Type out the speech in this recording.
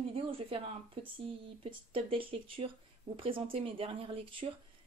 Vidéo, je vais faire un petit update lecture, vous présenter mes dernières lectures.